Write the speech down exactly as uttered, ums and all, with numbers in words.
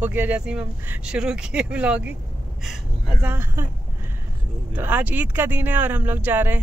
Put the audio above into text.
हो गया जैसे ही हम शुरू किए व्लॉगिंग। तो आज ईद का दिन है और हम लोग जा रहे हैं।